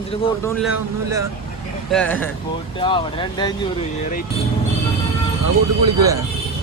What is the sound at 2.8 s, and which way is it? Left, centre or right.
Speech, centre.